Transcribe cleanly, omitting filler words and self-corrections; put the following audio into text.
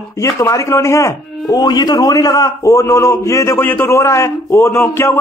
ये तुम्हारे खिलौने हैं? ओ ये तो रोने लगा। ओ नो नो, ये देखो ये तो रो रहा है। ओ नो, क्या हुआ?